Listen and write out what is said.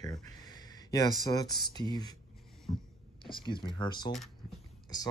Care. Yeah, so that's Steve, excuse me, Hersl. So